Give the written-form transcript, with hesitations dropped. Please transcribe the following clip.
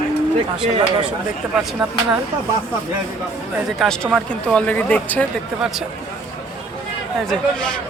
মাশাআল্লাহ দর্শক দেখতে পাচ্ছেন আপনারা, এই যে কাস্টমার কিন্তু অলরেডি দেখছে, দেখতে পাচ্ছেন। এই যে।